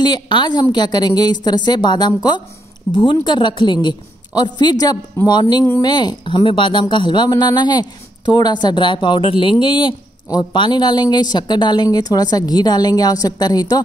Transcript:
इसलिए आज हम क्या करेंगे, इस तरह से बादाम को भून कर रख लेंगे और फिर जब मॉर्निंग में हमें बादाम का हलवा बनाना है, थोड़ा सा ड्राई पाउडर लेंगे ये और पानी डालेंगे, शक्कर डालेंगे, थोड़ा सा घी डालेंगे आवश्यकता रही तो।